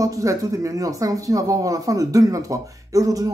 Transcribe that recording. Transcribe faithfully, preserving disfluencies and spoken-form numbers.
À tous et à toutes et bienvenue dans cinquante films à voir avant la fin de deux mille vingt-trois. Et aujourd'hui,